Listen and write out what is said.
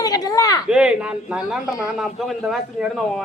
கட்டல. டேய், நான் என்னன்றேன்னா, நான் தூங்க இந்த வேஷத்துல இடம்.